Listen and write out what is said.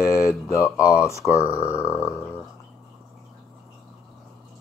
The Oscar.